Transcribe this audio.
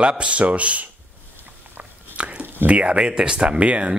Prolapsos, diabetes también.